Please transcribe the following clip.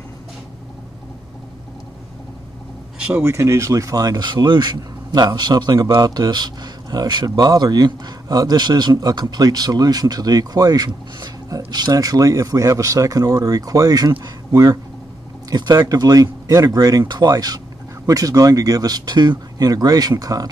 So we can easily find a solution. Now, something about this should bother you. This isn't a complete solution to the equation. Essentially, if we have a second order equation, we're effectively integrating twice, which is going to give us two integration constants.